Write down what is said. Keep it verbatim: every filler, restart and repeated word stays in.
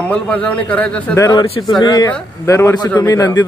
अंमलबजावणी करायची असेल तर दरवर्षी तुम्ही सगळ्यांना दरवर्षी तुम्ही नंदी.